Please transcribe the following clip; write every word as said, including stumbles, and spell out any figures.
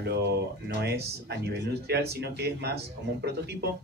Lo, no es a nivel industrial, sino que es más como un prototipo.